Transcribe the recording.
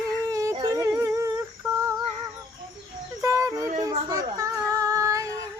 दिल को दर्द सताए।